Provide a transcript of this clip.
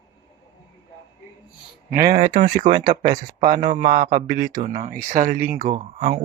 Ngayon, itong 50 pesos, paano makakabili ito ng isang linggo ang